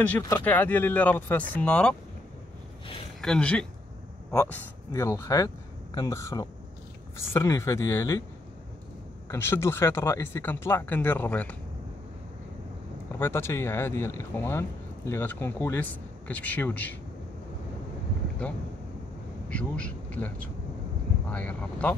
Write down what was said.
كنجيب الترقيعه ديالي اللي رابط فيها الصناره، كنجي راس ديال الخيط كندخلو في السرنيفه ديالي، كنشد الخيط الرئيسي كنطلع كندير الربيطه. الربيطه حتى هي عادية الاخوان اللي غتكون coulisse كتمشي وتجي. وحده، جوج، ثلاثة، ها هي الربطه.